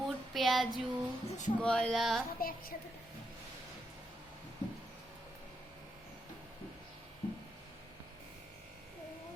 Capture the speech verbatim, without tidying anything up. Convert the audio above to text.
বুট, পেঁয়াজু, কলা। সব একসাথে।